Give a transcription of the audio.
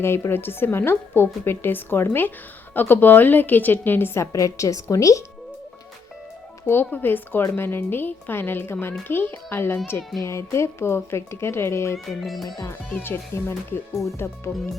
ఇప్పుడు వచ్చేసి మనం పోపు పెట్టేసుకోవడమే. ఒక బౌల్లోకి చట్నీని సపరేట్ చేసుకుని పోపు వేసుకోవడమేనండి. ఫైనల్గా మనకి అల్లం చట్నీ అయితే పర్ఫెక్ట్గా రెడీ అయిపోయిందనమాట. ఈ చట్నీ మనకి ఊతప్పం,